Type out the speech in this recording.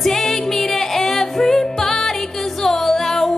Take me to everybody, 'cause all I